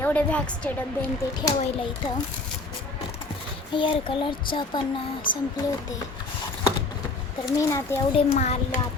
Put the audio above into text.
एवढे वॅक्सचे डबे आणि ते ठेवायला इथं. हेअर कलरचं पण संपले होते, तर मी ना ते एवढे माल.